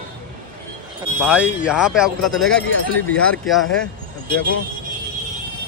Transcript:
भाई यहाँ पे आपको पता चलेगा कि असली बिहार क्या है। देखो।